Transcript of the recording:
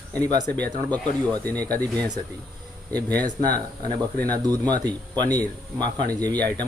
એની પાસે બે ત્રણ બકરીઓ હતી અને એકાદી ભેંસ હતી. એ ભેંસના અને બકરીના દૂધમાંથી પનીર, માખણ જેવી આઈટમ.